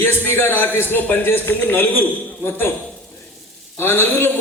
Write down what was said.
DSP గారి ఆఫీస్లో పనిచేస్తుంది నలుగురు మొత్తం. ఆ నలుగురులో.